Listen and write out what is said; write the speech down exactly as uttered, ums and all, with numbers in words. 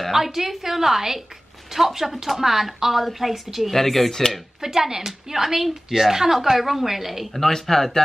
I do feel like Topshop and Topman are the place for jeans. They're the go-to. For denim, you know what I mean? Yeah. Just cannot go wrong, really. A nice pair of denim.